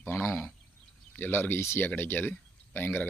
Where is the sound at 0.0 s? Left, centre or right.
Left.